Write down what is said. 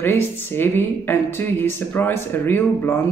Breasts heavy, and to his surprise a real blonde.